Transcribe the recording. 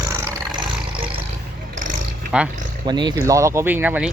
มาวันนี้10 ล้อเราก็วิ่งนะวันนี้